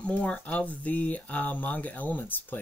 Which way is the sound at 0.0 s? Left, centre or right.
Centre.